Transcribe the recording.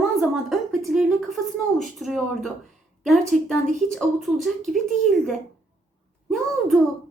Zaman zaman ön patileriyle kafasını ovuşturuyordu. Gerçekten de hiç avutulacak gibi değildi. "Ne oldu?"